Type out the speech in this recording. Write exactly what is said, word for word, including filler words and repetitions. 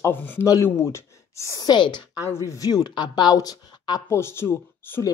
Of Nollywood said and revealed about Apostle Suleman.